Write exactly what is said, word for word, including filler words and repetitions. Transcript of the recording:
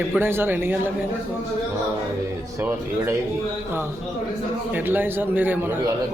ఎప్పుడైంది sir? ఎన్ని గంటలకు? Seven, ఏడైంది. ఎట్లా అయింది సార్? మీరు ఏమన్నా? ఏడు కాలేదు.